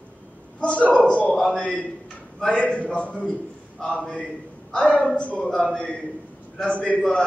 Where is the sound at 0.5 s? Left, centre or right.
Left.